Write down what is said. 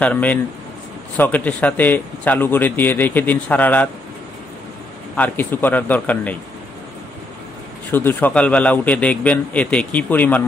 Main সকেটের সাথে চালু করে দিয়ে রেখে দিন সারা রাত, আর কিছু করার দরকার নেই। শুধু সকালবেলা উঠে দেখবেন এতে কি পরিমাণ।